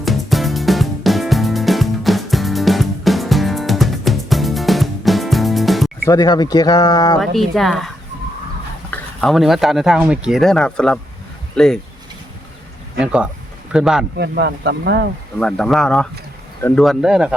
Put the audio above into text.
สวัสดีครับพี่เก๋ครับ สวัสดีจ้า เอาวันนี้มาตามในทางของพี่เก๋เด้อนะครับสำหรับเลขยังเกาะเพื่อนบ้าน เพื่อนบ้านตำเล่า เพื่อนบ้านตำเล่าวเนาะด่วนๆเด้อนะครั